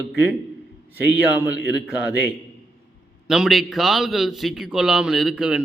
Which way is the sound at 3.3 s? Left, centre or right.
Centre.